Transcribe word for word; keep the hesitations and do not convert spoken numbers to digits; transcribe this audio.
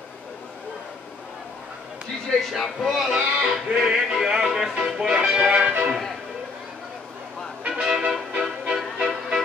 D J Chapola! D N A versus Bonaparte.